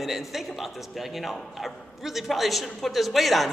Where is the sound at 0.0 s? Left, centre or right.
Centre.